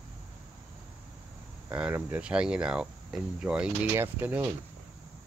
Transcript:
And I'm just hanging out, enjoying the afternoon.